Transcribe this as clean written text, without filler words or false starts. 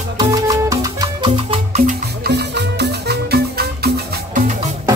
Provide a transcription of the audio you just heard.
(no speech)